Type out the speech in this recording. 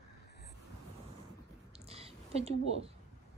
Пойду.